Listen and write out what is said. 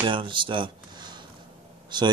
down and stuff. So.